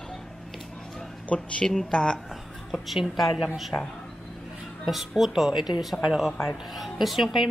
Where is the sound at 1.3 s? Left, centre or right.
Left.